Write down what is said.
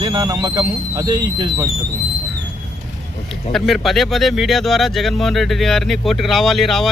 అదే నా నమ్మకము, అదే ఈ కేసు భవిష్యత్తు ఉంది సార్. సార్, మీరు పదే పదే మీడియా ద్వారా జగన్మోహన్ రెడ్డి గారిని కోర్టుకు రావాలి.